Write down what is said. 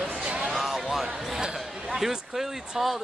One. He was clearly tall.